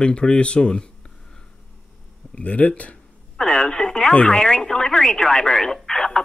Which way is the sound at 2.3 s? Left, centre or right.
Left.